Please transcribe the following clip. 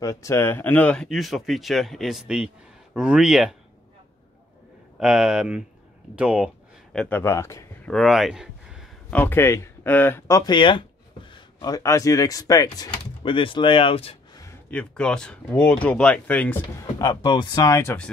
But another useful feature is the rear door at the back. Right, okay, up here, as you'd expect with this layout, you've got wardrobe-like things at both sides. Obviously.